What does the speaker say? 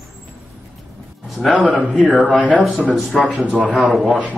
So now that I'm here, I have some instructions on how to wash